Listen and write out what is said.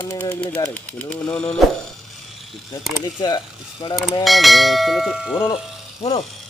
के लिए जा रहे। चलो no no no, कितना तेजी से स्पाइडरमैन है। चलो चलो, ओ no no no no.